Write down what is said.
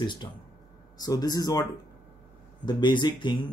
System. So this is what the basic thing.